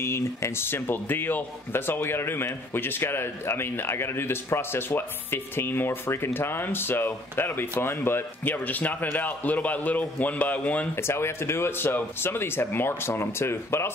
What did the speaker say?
And simple deal. That's all we gotta do, man. We just gotta, I mean, I gotta do this process, what, 15 more freaking times? So that'll be fun, but yeah, we're just knocking it out little by little, one by one. It's how we have to do it. So some of these have marks on them too, but I'll